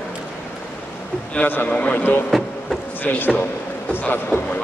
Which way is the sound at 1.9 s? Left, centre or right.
Left.